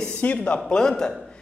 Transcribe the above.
Tecido da planta.